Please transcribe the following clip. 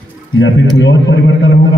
या फिर कोई और परिवर्तन होगा।